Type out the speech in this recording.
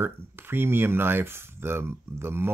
Premium knife, the